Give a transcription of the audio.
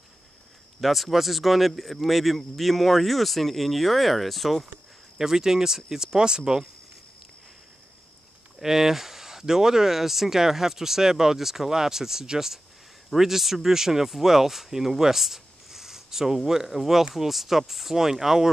That's what is going to maybe be more used in your area. So everything is it's possible. The other thing I have to say about this collapse, it's just redistribution of wealth in the West. So wealth will stop flowing. Our